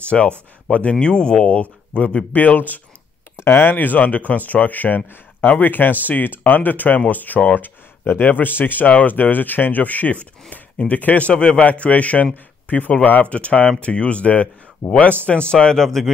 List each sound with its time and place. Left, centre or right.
0.1 s speech: centre
0.7 s speech: left
0.9 s speech: left
2.3 s speech: left
3.3 s speech: left
3.7 s speech: left
13.2 s speech: left
15.2 s speech: left; by 16.1 s centre